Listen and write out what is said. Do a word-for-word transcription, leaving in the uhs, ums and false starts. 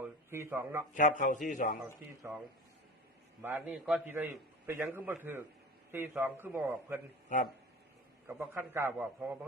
สี่สองเนาะ ครับเข้าสี่สอง เข้าสี่สอง บาทนี้ก็สิได้ไปหยังคือบ่ถือสี่สองคือบอกเพิ่น ครับ กับบ่ขั้นกล้าบอกเพราะว่า